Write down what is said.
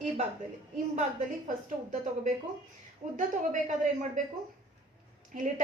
ಈ ಭಾಗದಲ್ಲಿ, ಹಿಂಭಾಗದಲ್ಲಿ ಫಸ್ಟು ಉದ್ದ ತೊಗೋಬೇಕು. ಉದ್ದ ತೊಗೋಬೇಕಾದ್ರೆ ಏನು ಮಾಡಬೇಕು? ಇಲ್ಲಿ.